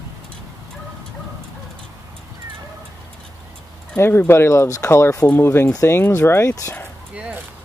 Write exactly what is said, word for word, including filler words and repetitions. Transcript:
Everybody loves colorful moving things, right? Yes.